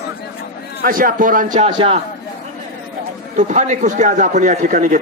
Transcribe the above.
अशा पोरांच्या अशा तुफानी कुस्ती आज आपण या ठिकाणी घेतली.